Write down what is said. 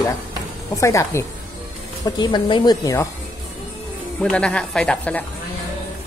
แล้วไฟดับนี่ เมื่อกี้มันไม่มืดนี่เนาะ มืดแล้วนะฮะ ไฟดับซะแล้ว